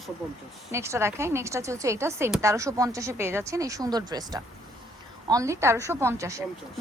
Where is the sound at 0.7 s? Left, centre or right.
Centre.